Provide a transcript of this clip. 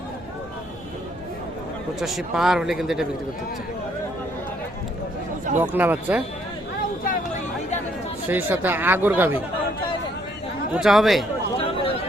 85 পার হলে কিন্তু এটা বিক্রি করতে চায়। বকনা বাচ্চা, সেই সাথে আগর গাভী। উঁচা হবে।